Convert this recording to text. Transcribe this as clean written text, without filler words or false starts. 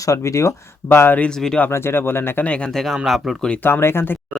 Short video বা reels video আপনারা যেটা বলেন না কেন, এখান থেকে আমরা আপলোড করি। তো আমরা এখান থেকে।